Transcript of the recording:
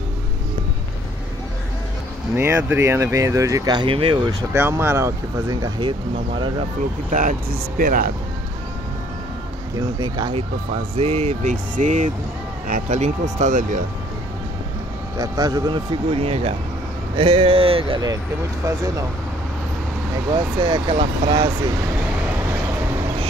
Nem a Adriana, vendedor de carrinho, meio hoje. Até o Amaral aqui fazendo carreto. O Amaral já falou que tá desesperado. Que não tem carreto pra fazer, veio cedo. Ah, tá ali encostado ali, ó. Já tá jogando figurinha já. É, galera, não tem muito o que fazer não. O negócio é aquela frase.